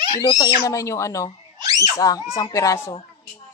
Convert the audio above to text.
Niluto niya naman yung ano, isang piraso.